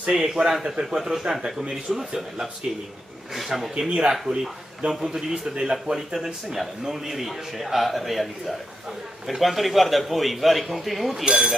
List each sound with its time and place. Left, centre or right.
0.1 s speech: centre
3.9 s a man's voice: right
4.8 s a man's voice: right
5.3 s a man's voice: right
6.1 s speech: centre
11.2 s speech: centre